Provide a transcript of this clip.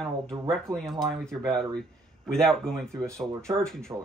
Directly in line with your battery without going through a solar charge controller.